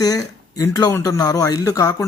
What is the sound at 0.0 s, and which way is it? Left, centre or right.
Speech, centre.